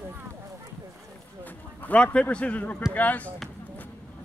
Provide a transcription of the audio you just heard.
Rock, paper, scissors real quick, guys.